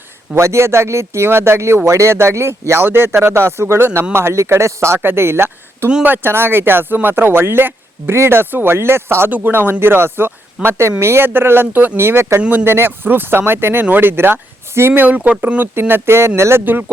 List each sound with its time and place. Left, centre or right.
0.3 s speech: right
12.4 s speech: right
12.7 s speech: right